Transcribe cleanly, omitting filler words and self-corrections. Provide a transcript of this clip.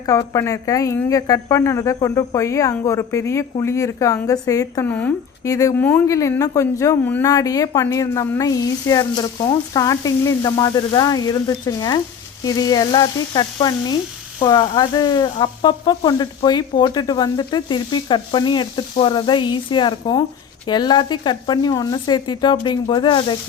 Cover பண்ணியிருக்கேன். இங்கே cut பண்ணதை கொண்டு போய் அங்கே ஒரு பெரிய குழி இருக்குது, அங்கே சேர்த்தணும். இது மூங்கில் இன்னும் கொஞ்சம் முன்னாடியே பண்ணியிருந்தோம்னா ஈஸியாக இருந்திருக்கும். ஸ்டார்டிங்கில் இந்த மாதிரி தான் இருந்துச்சுங்க. இது எல்லாத்தையும் கட் பண்ணி அது அப்பப்போ கொண்டுட்டு போய் போட்டுட்டு வந்துட்டு திருப்பி கட் பண்ணி எடுத்துகிட்டு போகிறது தான் ஈஸியாக இருக்கும். எல்லாத்தையும் கட் பண்ணி ஒன்று சேர்த்திட்டோம் அப்படிங்கும்போது அதை.